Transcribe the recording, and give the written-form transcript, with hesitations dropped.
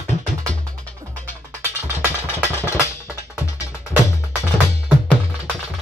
(no speech)